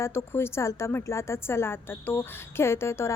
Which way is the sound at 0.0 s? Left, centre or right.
Left.